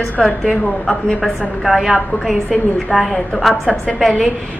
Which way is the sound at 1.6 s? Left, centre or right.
Centre.